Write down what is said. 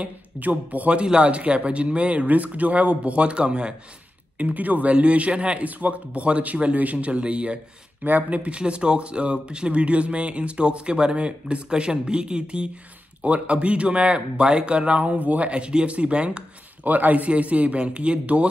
जो बहुत ही large cap है, जिनमें रिस्क जो है वो बहुत कम है। इनकी जो वैल्यूएशन है इस वक्त बहुत अच्छी वैल्यूएशन चल रही है। मैं अपने पिछले वीडियोस में इन स्टॉक्स के बारे में डिस्कशन भी की थी और अभी जो मैं बाय कर रहा हूँ वो है HDFC bank और ICICI bank. ये दो